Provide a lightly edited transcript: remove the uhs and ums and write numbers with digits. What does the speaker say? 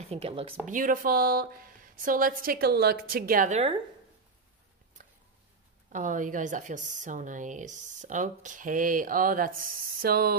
I think it looks beautiful. So let's take a look together. Oh, you guys, that feels so nice. Okay. Oh, that's so